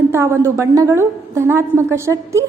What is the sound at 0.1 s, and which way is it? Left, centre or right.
A woman's voice, centre.